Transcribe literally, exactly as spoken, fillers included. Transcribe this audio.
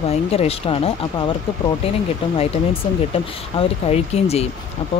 ഭയങ്കര ഇഷ്ടമാണ്. അപ്പോൾ അവർക്ക് പ്രോട്ടീനും കിട്ടും, വൈറ്റമിൻസും കിട്ടും, അവർ കഴിക്കുകയും ചെയ്യും. അപ്പോൾ.